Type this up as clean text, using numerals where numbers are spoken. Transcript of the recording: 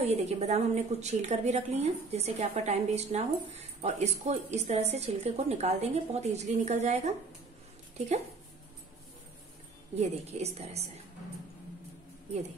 तो ये देखिए बादाम हमने कुछ छील कर भी रख ली हैं, जिससे कि आपका टाइम वेस्ट ना हो। और इसको इस तरह से छिलके को निकाल देंगे, बहुत इजीली निकल जाएगा। ठीक है, ये देखिए इस तरह से, ये देखिए।